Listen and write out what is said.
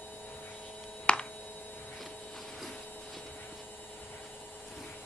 (no speech)